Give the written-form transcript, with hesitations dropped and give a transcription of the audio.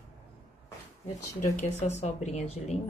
Eu tiro aqui essa sobrinha de linha.